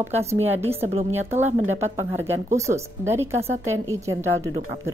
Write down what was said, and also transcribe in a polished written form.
Kasmiadi sebelumnya telah mendapat penghargaan khusus dari Kasat TNI Jenderal Dudung Abdul.